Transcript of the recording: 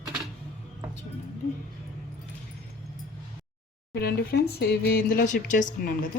చూడండి ఫ్రెండ్స్, ఇవి ఇందులో షిఫ్ట్ చేసుకున్నాను కదా.